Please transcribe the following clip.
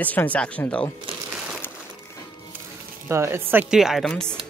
This transaction though. But it's like 3 items.